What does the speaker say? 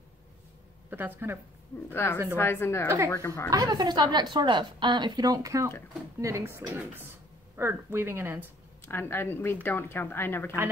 But that's kind of That ties into a work in progress. I have a finished object, sort of. If you don't count knitting sleeves or weaving in ends. We don't count. I never count.